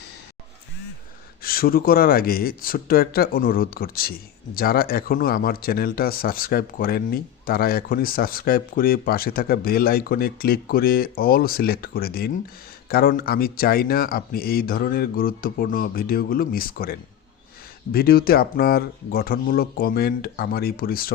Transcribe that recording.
শুরু করার আগে ছোট্ট একটা অনুরোধ করছি, যারা এখনও আমার চ্যানেলটা সাবস্ক্রাইব করেননি তারা এখনই সাবস্ক্রাইব করে পাশে থাকা বেল আইকনে ক্লিক করে অল সিলেক্ট করে দিন, কারণ আমি চাই না আপনি এই ধরনের গুরুত্বপূর্ণ ভিডিওগুলো মিস করেন। ভিডিওতে আপনার গঠনমূলক কমেন্ট আমার এই পরিশ্রম।